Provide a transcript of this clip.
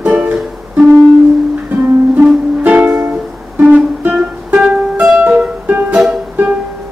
(no speech)